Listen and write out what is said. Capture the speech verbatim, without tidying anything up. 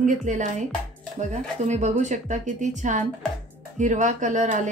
घेतलेला आहे. बघा, तुम्ही बघू शकता किती छान हिरवा कलर आले.